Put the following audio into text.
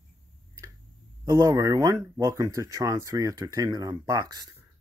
Hello everyone, welcome to Tron 3 Entertainment Unboxed.